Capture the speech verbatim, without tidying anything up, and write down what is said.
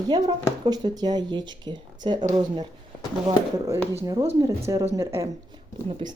Євро коштують яєчки. Це розмір. Бувають різні розміри, це розмір М. Тут написано.